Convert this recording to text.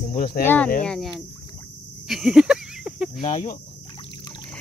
Yung butas na yan. Yan. Ang layo.